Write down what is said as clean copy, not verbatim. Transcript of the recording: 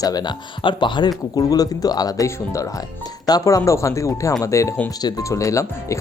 যাবে না। আর পাহাড়ের কুকুরগুলো কিন্তু আলাদাই সুন্দর হয়। তারপর আমরা ওখান থেকে উঠে আমাদের হোমস্টেতে চলে এলাম।